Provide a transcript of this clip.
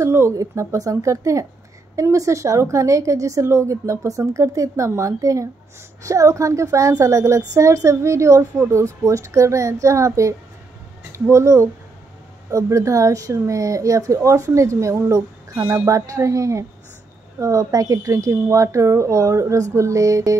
लोग इतना पसंद करते हैं। इनमें से शाहरुख खान एक है जिसे लोग इतना पसंद करते, इतना मानते हैं। शाहरुख खान के फैंस अलग अलग शहर से वीडियो और फोटोज़ पोस्ट कर रहे हैं, जहां पे वो लोग वृद्धाश्रम में या फिर ऑर्फनेज में उन लोग खाना बांट रहे हैं, packet drinking water और रसगुल्ले।